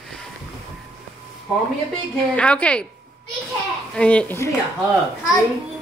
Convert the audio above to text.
Call me a big head. Okay. Big head. Give me a hug. See?